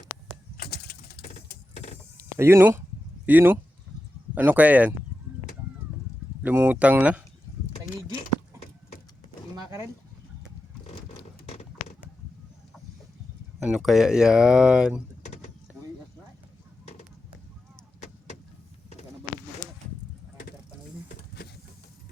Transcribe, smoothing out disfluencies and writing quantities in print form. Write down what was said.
Ayun oh. Ayun oh. Ano kaya yan? Lumutang na. Tangigi. Yung makarel. Ano kaya yan?